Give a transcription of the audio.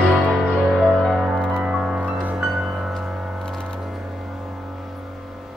(no speech)